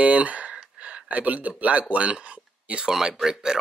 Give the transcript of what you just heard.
And I believe the black one is for my brake pedal.